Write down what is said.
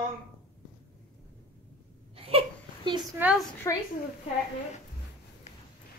He smells traces of catnip.